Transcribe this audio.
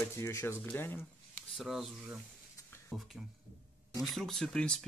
Давайте ее сейчас глянем сразу же. В инструкции, в принципе,